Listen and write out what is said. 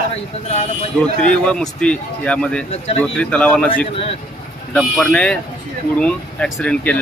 धोत्री व मुस्ती यामध्ये धोत्री तलावानजीक डंपरने उडून ॲक्सिडेंट केले.